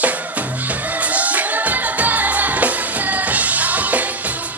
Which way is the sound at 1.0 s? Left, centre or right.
Right.